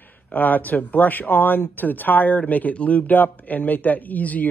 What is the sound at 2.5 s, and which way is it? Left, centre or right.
Speech, left.